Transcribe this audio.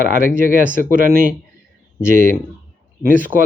আরেক জায়গায় আছে কোরআনে যে মিসকল।